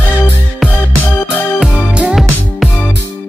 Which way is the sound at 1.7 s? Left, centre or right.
Centre.